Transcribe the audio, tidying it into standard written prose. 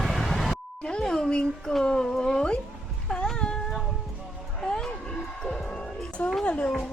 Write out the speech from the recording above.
Hello, Wingkoy! Hi! Hi, Wingkoy! So, hello.